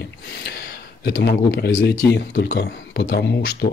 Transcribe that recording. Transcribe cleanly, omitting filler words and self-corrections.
Это могло произойти только потому, что